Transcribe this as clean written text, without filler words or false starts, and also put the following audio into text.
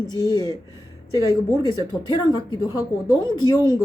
제가 이거 모르겠어요. 도테랑 같기도 하고 너무 귀여운 거.